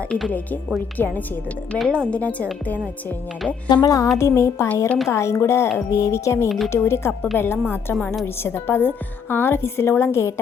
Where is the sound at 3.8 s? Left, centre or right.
Left.